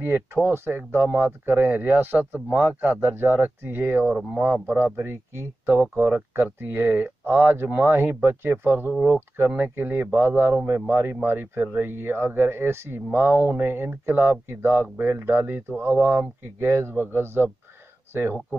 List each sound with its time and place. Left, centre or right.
0.0 s speech: right